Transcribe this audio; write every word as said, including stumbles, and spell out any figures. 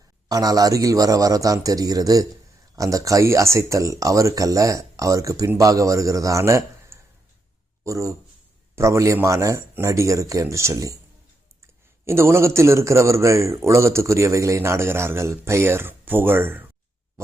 ஆனால் அருகில் வர வரதான் தெரிகிறது, அந்த கை அசைத்தல் அவருக்கல்ல, அவருக்கு பின்பாக வருகிறதான ஒரு பிரபல்யமான நடிகருக்கு என்று சொல்லி. இந்த உலகத்தில் இருக்கிறவர்கள் உலகத்துக்குரியவைகளை நாடுகிறார்கள். பெயர், புகழ்.